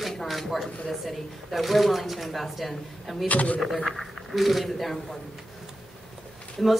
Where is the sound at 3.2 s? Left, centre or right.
Left.